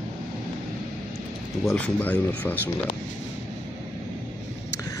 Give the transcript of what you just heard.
Nou pral fè yon bagay yon lòt fason la.